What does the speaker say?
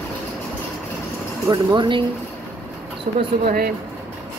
Good morning, सुबह सुबह है।